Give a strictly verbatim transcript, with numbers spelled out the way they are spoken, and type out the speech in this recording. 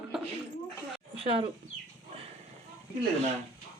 ಹುಷಾರು. ಇಲ್ಲ.